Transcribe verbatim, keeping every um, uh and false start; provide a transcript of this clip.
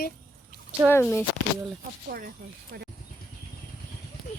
সবাই মিষ্টি বলে।